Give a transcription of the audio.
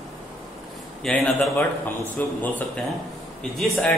या in other word हम उसको बोल सकते हैं कि जिस।